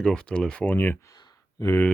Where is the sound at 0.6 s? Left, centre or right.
Left.